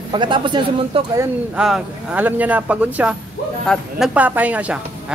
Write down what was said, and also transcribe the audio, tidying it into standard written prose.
Pagkatapos niya sumuntok, ayun, alam niya na pagod siya at nagpapahinga siya.